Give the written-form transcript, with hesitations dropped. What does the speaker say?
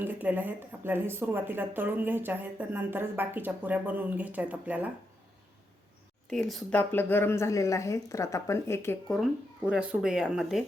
घेतलेल्या आहेत. आपल्याला हे सुरुवातीला तळून घ्यायचे आहेत, तर नंतरच बाकीच्या पुऱ्या बनवून घ्यायच्या आहेत आपल्याला. तेलसुद्धा आपलं गरम झालेलं आहे. तर आता आपण एक एक करून पुऱ्या सोडूया यामध्ये.